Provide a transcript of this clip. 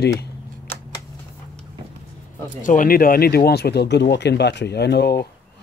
So I need the ones with a good working battery. I know.